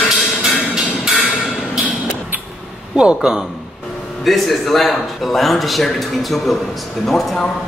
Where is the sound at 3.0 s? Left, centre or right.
Centre.